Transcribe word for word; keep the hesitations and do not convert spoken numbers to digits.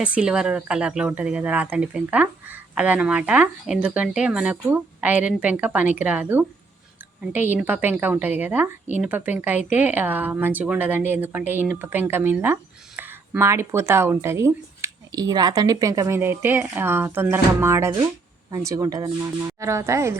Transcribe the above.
Silver కలర్లో ఉంటుంది కదా రాతండి పెంక, అదనమాట. ఎందుకంటే మనకు ఐరన్ పెంక పనికిరాదు, అంటే ఇనుప పెంక ఉంటుంది కదా, ఇనుప పెంక అయితే మంచిగా ఉండదండి. ఎందుకంటే ఇనుప పెంక మీద మాడిపోతూ ఉంటుంది. ఈ రాతండి పెంక మీద అయితే తొందరగా మాడదు, మంచిగా ఉంటుంది అనమాట. తర్వాత ఇది.